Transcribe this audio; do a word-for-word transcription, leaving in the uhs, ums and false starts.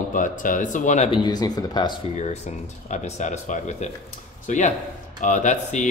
But uh, it's the one I've been using for the past few years, and I've been satisfied with it. So yeah, uh, that's the